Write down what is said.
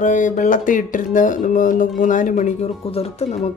വെള്ളത്തിൽ ഇട്ടിരുന്ന് 3-4 മണിക്കൂർ കുതിർത്ത് നമുക്ക്.